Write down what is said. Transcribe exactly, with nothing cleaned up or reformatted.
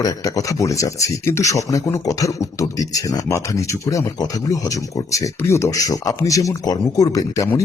একটা কথা বলে যাচ্ছি, কিন্তু স্বপ্না কোনো কথার উত্তর দিচ্ছে না। মাথা নিচু করে আমার কথাগুলো হজম করছে। প্রিয় দর্শক, আপনি যেমন কর্ম করবেন তেমনই।